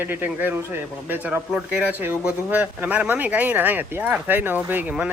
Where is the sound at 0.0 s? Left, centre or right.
Right.